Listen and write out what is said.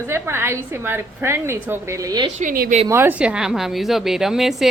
છે પણ આવી છે મારી ફ્રેન્ડની છોકરી, એટલે યશવીની બે મળશે. હામ હામ જો બે રમે છે.